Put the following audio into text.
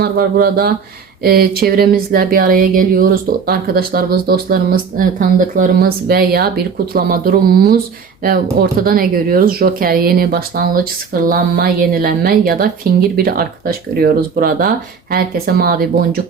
Var burada. Çevremizle bir araya geliyoruz. Arkadaşlarımız, dostlarımız, tanıdıklarımız veya bir kutlama durumumuz ve ortada ne görüyoruz? Joker, yeni başlangıç, sıfırlanma, yenilenme ya da fingir bir arkadaş görüyoruz burada. Herkese mavi boncuk.